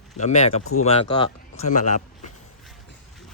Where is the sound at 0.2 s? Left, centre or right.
Left.